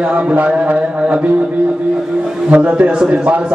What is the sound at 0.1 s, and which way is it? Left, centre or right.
A man's voice, right.